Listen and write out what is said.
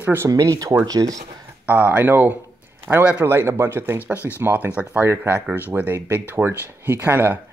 For some mini torches, I know after lighting a bunch of things, especially small things like firecrackers with a big torch, you kind of